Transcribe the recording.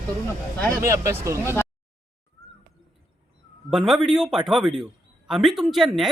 करू नका साहेब. मी अभ्यास करून घेतो. बनवा व्हिडिओ, पाठवा व्हिडिओ. आम्ही तुमच्या न्याय.